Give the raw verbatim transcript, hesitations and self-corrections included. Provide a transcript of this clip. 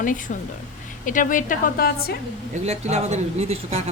অনেক সুন্দর। এটার ওয়েটটা কত আছে? এগুলো অ্যাকচুয়ালি আমাদের নিজস্ব কারখানা।